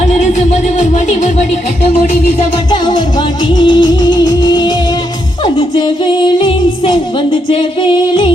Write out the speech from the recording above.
ஒரு வாட்டி ஒரு வாட்டி கட்ட முடி வீச மாட்டா ஒரு வாட்டி. வந்துச்சே ஃபீலிங்ஸ், வந்துச்சே.